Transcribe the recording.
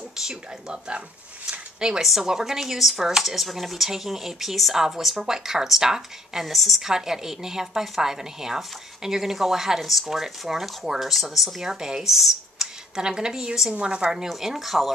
Cute. I love them. Anyway, so what we're going to use first is we're going to be taking a piece of Whisper White cardstock, and this is cut at 8.5 by 5.5, and you're going to go ahead and score it at 4 1/4, so this will be our base. Then I'm going to be using one of our new InColor.